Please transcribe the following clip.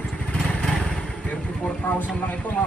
34,000 lang ito mga.